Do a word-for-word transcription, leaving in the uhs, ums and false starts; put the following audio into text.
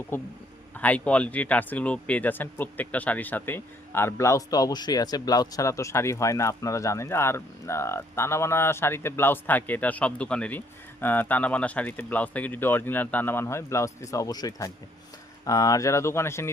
খুব হাই কোয়ালিটির টার্সেলগুলো পেয়ে যাচ্ছেন প্রত্যেকটা শাড়ির সাথে। আর ব্লাউজ তো অবশ্যই আছে, ব্লাউজ ছাড়া তো শাড়ি হয় না, আপনারা জানেন। আর তানাবানা শাড়িতে ব্লাউজ থাকে, এটা সব দোকানেরই। তানাবানা শাড়িতে ব্লাউজ থাকে, যদি অরিজিনাল তানাবানা হয় ব্লাউজ পিস অবশ্যই থাকবে। আর যারা দোকানে এসে।